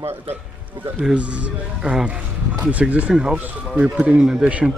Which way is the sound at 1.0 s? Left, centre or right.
Centre.